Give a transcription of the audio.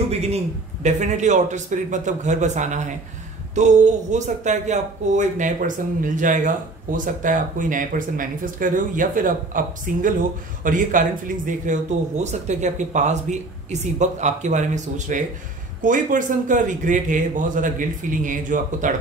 Beginning definitely outer spirit मतलब घर बसाना है, तो हो सकता है कि आपको एक नए पर्सन मिल जाएगा, हो सकता है आप कोई नए पर्सन मैनिफेस्ट कर रहे हो, या फिर आप सिंगल हो और ये करंट फीलिंग्स देख रहे हो, तो हो सकता है कि आपके पास भी इसी वक्त आपके बारे में सोच रहे हैं। कोई पर्सन का रिग्रेट है, बहुत ज़्यादा गिल्ट फीलिंग है जो आपको तड़पा।